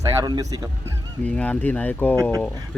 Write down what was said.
แสงอรุณมิวสิกครับ มีงานที่ไหนก็